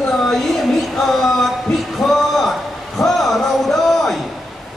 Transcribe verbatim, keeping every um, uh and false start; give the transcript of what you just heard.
ไหนมิอาจพิฆาตฆ่าเราได้